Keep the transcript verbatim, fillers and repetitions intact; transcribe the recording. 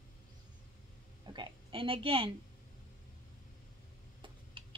Okay, and again,